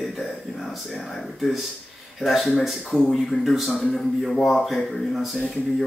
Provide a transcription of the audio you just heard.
Did that, you know what I'm saying? Like with this, it actually makes it cool. You can do something. It can be your wallpaper, you know what I'm saying? It can be your